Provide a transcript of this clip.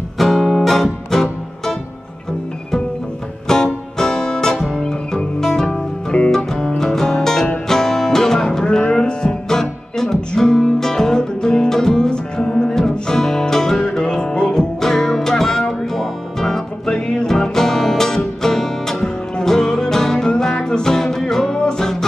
Well, I heard it somewhere in a dream the other day there was coming in a ship to take us both away. Well, I walked around for days not knowing what to do. What it be like to sail the ocean?